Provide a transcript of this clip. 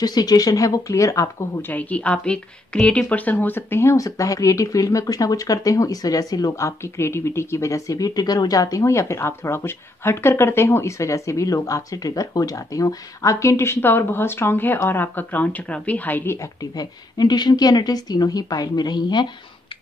जो सिचुएशन है वो क्लियर आपको हो जाएगी। आप एक क्रिएटिव पर्सन हो सकते हैं, हो सकता है क्रिएटिव फील्ड में कुछ ना कुछ करते हो, इस वजह से लोग आपकी क्रिएटिविटी की वजह से भी ट्रिगर हो जाते हो, या फिर आप थोड़ा कुछ हटकर करते हो, इस वजह से भी लोग आपसे ट्रिगर हो जाते हो। आपकी इंट्यूशन पावर बहुत स्ट्रांग है और आपका क्राउन चक्रा भी हाईली एक्टिव है। इंट्यूशन की एनर्जीज तीनों ही पाइल में रही हैं।